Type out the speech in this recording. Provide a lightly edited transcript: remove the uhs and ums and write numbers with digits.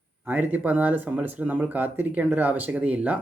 1014 സംവത്സരം നമ്മൾ കാത്തിരിക്കേണ്ട ഒരു ആവശ്യകതയില്ല.